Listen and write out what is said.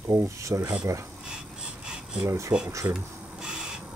Also have a low throttle trim.